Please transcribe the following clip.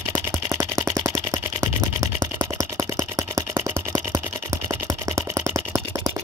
(no speech)